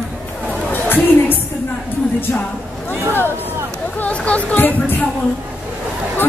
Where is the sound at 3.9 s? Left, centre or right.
Left.